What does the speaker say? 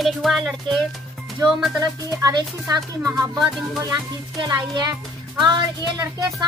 युवा लड़के जो मतलब कि ओवैसी साहब की मोहब्बत इनको यहाँ खींच के लाई है और ये लड़के।